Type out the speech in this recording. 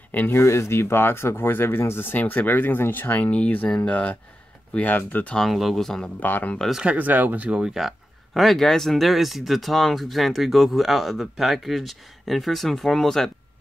And here is the box. Of course, everything's the same except everything's in Chinese, and we have the Datong logos on the bottom. But let's crack this guy open and see what we got. Alright guys, and there is the Datong Super Saiyan 3 Goku out of the package. And first and foremost, I